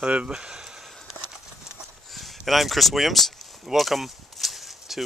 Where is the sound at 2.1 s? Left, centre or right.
Centre.